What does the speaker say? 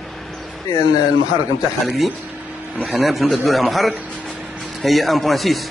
المحرك نتاعها القديم، نحن باش نبدلوا لها محرك، هي 1.6.